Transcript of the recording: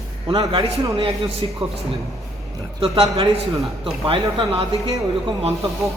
ওনার গাড়ি ছিল, উনি একজন শিক্ষক ছিলেন, তো তার গাড়ি ছিল না। তো বাইলোটা না দেখে ওইরকম মন্তব্য।